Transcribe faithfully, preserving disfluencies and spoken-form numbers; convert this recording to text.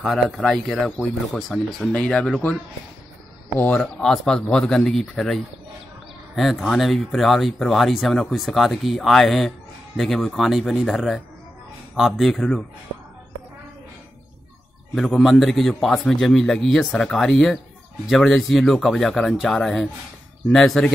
खा रहा थराई के रहा, कोई बिल्कुल सुन सुन नहीं रहा बिल्कुल। और आसपास बहुत गंदगी फैल रही है। थाने में भी प्रभारी प्रभारी से हमने कोई शिकायत की, आए हैं लेकिन वो कान पे नहीं धर रहे। आप देख लो बिल्कुल मंदिर के जो पास में ज़मीन लगी है सरकारी है, ज़बरदस्ती लोग कब्जा करना चाह रहे हैं। नए सिरे के।